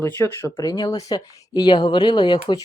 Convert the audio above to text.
Лучок, що прийнялося. І я говорила, я хочу.